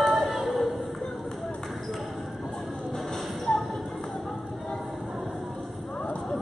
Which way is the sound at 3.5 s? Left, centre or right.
Left.